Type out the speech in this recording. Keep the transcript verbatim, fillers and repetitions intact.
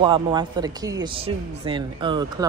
Walmart for the kids' shoes and uh clothes.